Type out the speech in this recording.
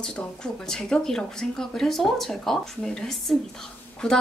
않고 제격이라고 생각을 해서 제가 구매를 했습니다.